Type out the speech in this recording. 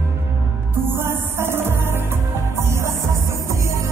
Tú vas a llorar y vas a sufrir.